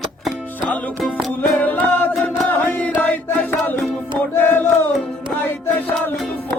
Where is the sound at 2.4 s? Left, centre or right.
Left.